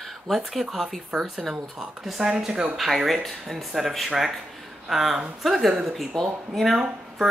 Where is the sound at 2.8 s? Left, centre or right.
Centre.